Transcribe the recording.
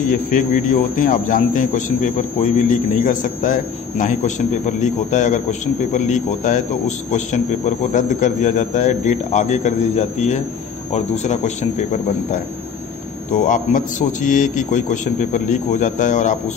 ये fake video होते हैं। आप जानते हैं क्वेश्चन पेपर कोई भी लीक नहीं कर सकता है, ना ही question paper leak होता है। अगर question paper leak होता है तो उस क्वेश्चन पेपर को रद्द कर दिया जाता है, डेट आगे कर दी जाती है और दूसरा क्वेश्चन पेपर बनता है। तो आप मत सोचिए कि कोई question paper leak हो जाता है और आप उस